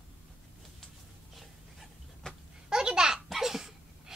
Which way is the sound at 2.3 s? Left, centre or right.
Centre.